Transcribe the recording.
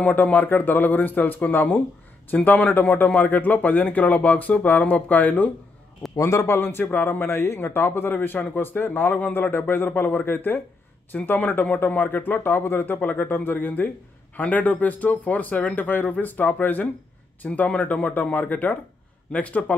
Tomato market ధరల గురించి తెలుసుకుందాము. చింతామణి టమోటా మార్కెట్లో 15 కిలోల బాక్సు ప్రారంభ కాయలు 100 రూపాయల నుంచి ప్రారంభమైనాయి. ఇంకా టాప్ ధర విషయానికి వస్తే 475 రూపాయల వరకు అయితే చింతామణి టమోటా మార్కెట్లో టాప్ ధర అయితే పలకటం జరిగింది. 100 rupees to 475 rupees top price in Chintamani tomato market. Next.